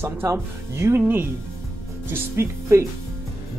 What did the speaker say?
Sometimes you need to speak faith.